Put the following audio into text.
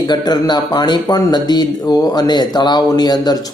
ગટરના પાણી પણ નદીઓ અને તળાવોની અંદર.